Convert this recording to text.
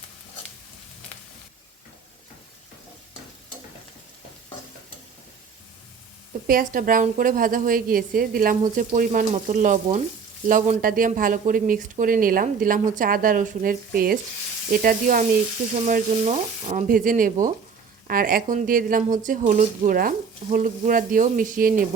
তো পেঁয়াজটা ব্রাউন করে ভাজা হয়ে গিয়েছে। দিলাম হচ্ছে পরিমাণ মতো লবণ। লবণটা দিয়ে আমি ভালো করে মিক্সড করে নিলাম। দিলাম হচ্ছে আদা রসুনের পেস্ট, এটা দিয়েও আমি একটু সময়ের জন্য ভেজে নেব। আর এখন দিয়ে দিলাম হচ্ছে হলুদ গুঁড়া। হলুদ গুঁড়া দিয়েও মিশিয়ে নেব।